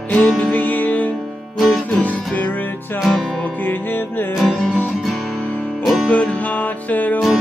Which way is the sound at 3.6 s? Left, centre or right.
Left.